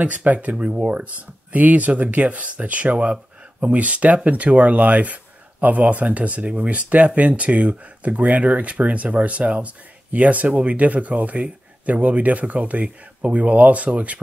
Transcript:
Unexpected rewards. These are the gifts that show up when we step into our life of authenticity, when we step into the grander experience of ourselves. Yes, it will be difficulty. There will be difficulty, but we will also experience.